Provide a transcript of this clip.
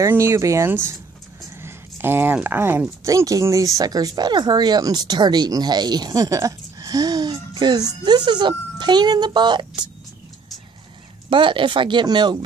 They're Nubians. And I'm thinking these suckers better hurry up and start eating hay. Because this is a pain in the butt. But if I get milk